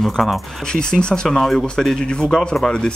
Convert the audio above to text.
Meu canal. Achei sensacional e eu gostaria de divulgar o trabalho desse.